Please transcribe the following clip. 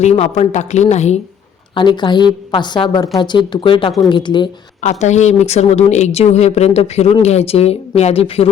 Cream आपण टाकली नाही आणि काही 5-6 बर्फाचे तुकडे टाकून घेतले. आता हे मिक्सरमधून एकजीव होईपर्यंत फिरून घ्यायचे. मी आधी फिरून.